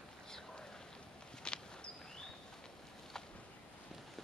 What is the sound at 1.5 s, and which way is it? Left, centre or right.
Walk, left.